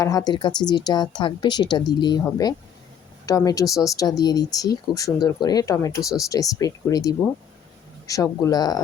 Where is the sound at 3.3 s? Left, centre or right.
Centre.